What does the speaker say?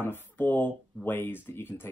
Of four ways that you can take.